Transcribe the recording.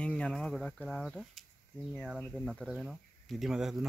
යනවා ගොඩක් වෙලාවට. ඉතින් එයාලා මෙතන නතර වෙනවා. නිදිමත හැදුනා.